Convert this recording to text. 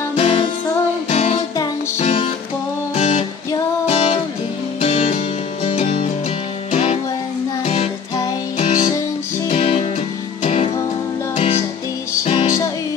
们从不担心或忧虑。当温暖的太阳升起，天空落下的小小雨。